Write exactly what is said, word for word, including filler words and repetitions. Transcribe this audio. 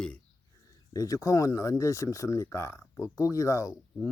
메주콩은 언제 심습니까? 뻐꾸기가.